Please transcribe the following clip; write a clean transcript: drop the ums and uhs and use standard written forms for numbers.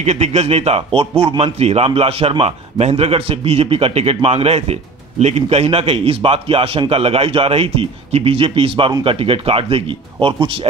के दिग्गज नेता और पूर्व मंत्री रामविलास शर्मा महेंद्रगढ़ से बीजेपी का टिकट मांग रहे थे, लेकिन कहीं ना कहीं इस बात की आशंका लगाई जा रही थी कि बीजेपी इस बार उनका टिकट काट देगी और कुछ।